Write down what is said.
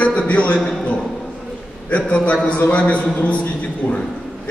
Это белое пятно. Это так называемые сундрусские кекуры.